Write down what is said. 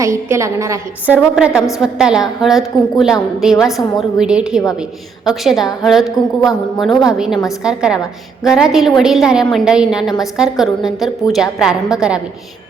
साहित्य लागणार आहे. सर्वप्रथम स्वतःला हळद कुंकू लावून देवासमोर विडे ठेवावे. अक्षदा हळद कुंकू वाहून मनोभावे नमस्कार करावा. घरातील वडीलधाऱ्या मंडळींना नमस्कार करून नंतर पूजा प्रारंभ करावी.